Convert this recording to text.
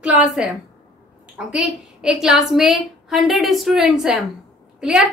Class है, okay, एक class में 100 स्टूडेंट्स हैं, क्लियर।